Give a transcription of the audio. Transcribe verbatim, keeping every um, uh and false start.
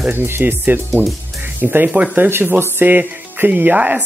Da gente ser único. Então é importante você criar.